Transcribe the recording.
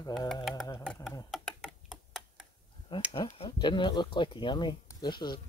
Didn't that look like yummy? This is